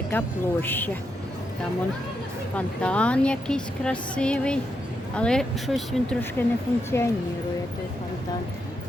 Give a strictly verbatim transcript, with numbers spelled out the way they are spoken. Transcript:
Така площа. Там он фонтан якийсь красивий, але щось він трошки не функціонує, той фонтан.